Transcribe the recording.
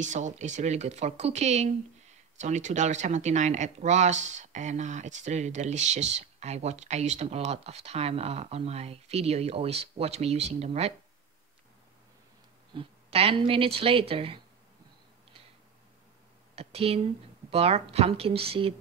Salt is really good for cooking. It's only $2.79 at Ross, and it's really delicious. I use them a lot of time on my video. You always watch me using them, right? 10 minutes later, a thin bark pumpkin seed.